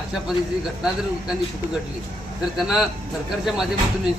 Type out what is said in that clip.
अशा पद्धतीची घटना जर एखादी कुठं घडली तर त्यांना सरकारच्या माध्यमातून.